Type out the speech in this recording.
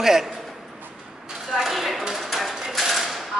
Ahead. So I need an question.